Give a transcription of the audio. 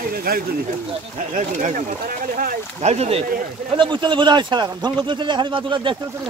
গাড়ি তুলি, গাড়ি তুলি, গাড়ি তুলি, গাড়ি তুলি। বুঝতে বোঝা হচ্ছে না, ধন করতে খালি মাতুকা দেখতে।